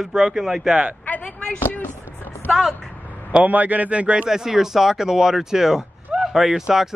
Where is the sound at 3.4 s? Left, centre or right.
Right.